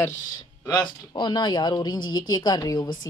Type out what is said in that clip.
Rust. ओ ना यार, orange, ये क्या कर रहे हो वसीम?